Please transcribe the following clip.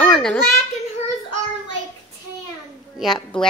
We're gonna black and hers are like tan. Yeah, black.